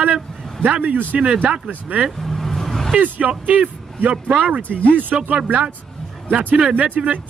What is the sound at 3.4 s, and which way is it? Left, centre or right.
Speech, right.